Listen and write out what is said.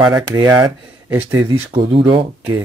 Para crear este disco duro que